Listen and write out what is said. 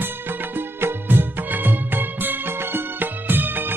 (no speech)